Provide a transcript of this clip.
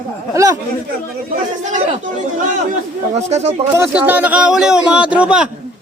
Ala! Pangaskas oh, pangaskas na nakahuli oh, mga tropa.